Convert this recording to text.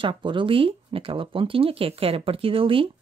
Já pôr ali, naquela pontinha, que é que era a partir dali.